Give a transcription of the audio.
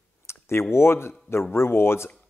The rewards